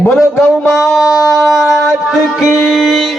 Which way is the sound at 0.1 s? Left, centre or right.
Centre.